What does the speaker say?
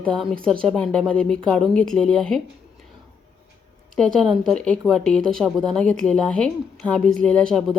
आता मिक्सरच्या भांड्यामध्ये मी काढून घेतलेली आहे. त्याच्यानंतर एक वाटी इथं साबुदाणा घेतलेला आहे. हा भिजलेला साबुदाणा.